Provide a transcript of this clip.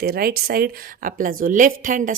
ते right side, आपला जो लेफ्ट हँड.